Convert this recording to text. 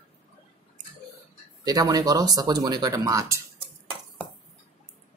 এটা মনে করো, সাপোজ মনে করো একটা মাঠ।